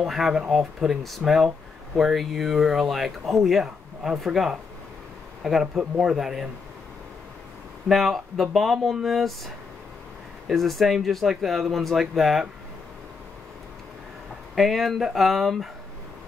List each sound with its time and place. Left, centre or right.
0.0 s speech: centre
0.3 s speech: centre
7.9 s speech: centre
10.5 s speech: centre
14.5 s speech: centre